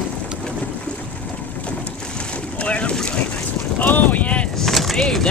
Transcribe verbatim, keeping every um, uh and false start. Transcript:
Oh, that's a really nice one. Oh, yes. Save.